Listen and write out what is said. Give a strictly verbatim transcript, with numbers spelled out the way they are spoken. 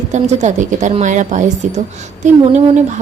দেখতাম যে তাদেরকে তার মায়েরা পায়েস দিত, তাই মনে মনে।